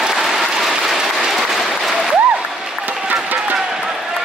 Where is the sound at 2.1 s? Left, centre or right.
Right.